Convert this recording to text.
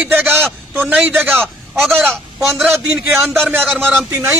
देगा तो नहीं देगा। अगर 15 दिन के अंदर में अगर मरम्मती नहीं।